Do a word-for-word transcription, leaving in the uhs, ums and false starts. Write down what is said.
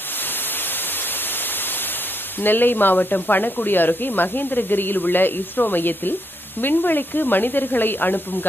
நெல்லை மாவட்டம் பணக்குடி அருகே மகேந்திரகிரியில் உள்ள இஸ்ரோ மையத்தில் விண்வெளிக்கு மனிதர்களை அனுப்பும்.